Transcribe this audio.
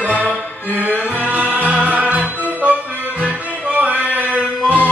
は夢一つで聞こえる。